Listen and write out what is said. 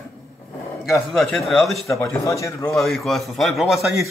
Ja sam uzeo četiri različita, pa ću sva četiri probati vidjeti koja su. U stvari probao sam njih.